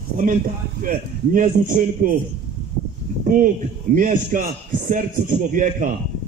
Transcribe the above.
Pamiętajcie, nie z uczynków. Bóg mieszka w sercu człowieka.